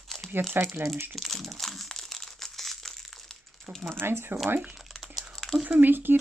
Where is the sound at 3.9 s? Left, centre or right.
Right.